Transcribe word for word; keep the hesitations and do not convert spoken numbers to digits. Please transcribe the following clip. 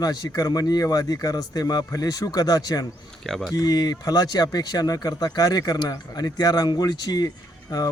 अशी कर्मण्येवाधिकारस्ते मा फलेषु कदाचन, क्या बात. की फलाची अपेक्षा न करता कार्य करणं आणि त्या रांगोळीची. अ,